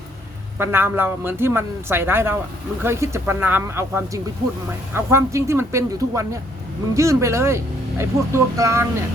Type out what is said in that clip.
ประนามเราเหมือนที่มันใส่ร้ายเราอะมึงเคยคิดจะประนามเอาความจริงไปพูดมั้ยไหมเอาความจริงที่มันเป็นอยู่ทุกวันเนี่ยมึงยื่นไปเลยไอ้พวกตัวกลางเนี่ย